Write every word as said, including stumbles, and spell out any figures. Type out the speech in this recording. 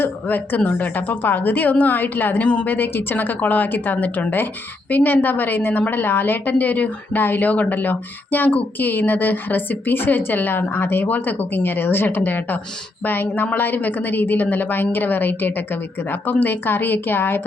വെക്കുന്നുണ്ട് കേട്ടോ. അപ്പോൾ പകുതി ഒന്നും ആയിട്ടില്ല, അതിന് മുമ്പേ ദേ കിച്ചണൊക്കെ കുളമാക്കി തന്നിട്ടുണ്ടേ. പിന്നെ എന്താ പറയുന്നത്, നമ്മുടെ ലാലേട്ടന്റെ ഒരു ഡയലോഗുണ്ടല്ലോ, ഞാൻ കുക്ക് ചെയ്യുന്നത് റെസിപ്പീസ് വെച്ചല്ല, അതേപോലത്തെ കുക്കിംഗ് രതീഷേട്ടന്റെ കേട്ടോ. ഭയ നമ്മളാരും വെക്കുന്ന രീതിയിലൊന്നുമല്ല, ഭയങ്കര വെറൈറ്റി ആയിട്ടൊക്കെ വെക്കുന്നത്. അപ്പം ദേ കറിയൊക്കെ ആയപ്പോൾ.